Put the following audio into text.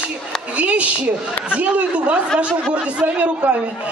Вещи делают у вас в вашем городе своими руками.